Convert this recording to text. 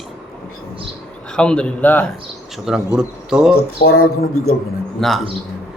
আলহামদুলিল্লাহ। সুতরাং গুরুত্ব পড়ার কোনো বিকল্প নেই। না।